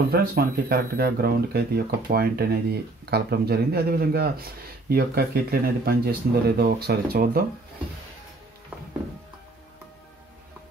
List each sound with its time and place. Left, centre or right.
0.1 s speech: right